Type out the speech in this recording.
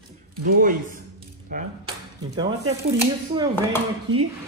2, tá? Então até por isso eu venho aqui.